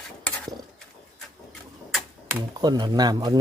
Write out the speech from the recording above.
คนเอาน้ำเอา